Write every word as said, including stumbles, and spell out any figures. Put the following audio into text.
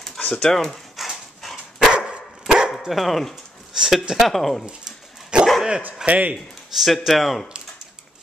Sit down. Sit down. Sit down. Sit. Hey, sit down.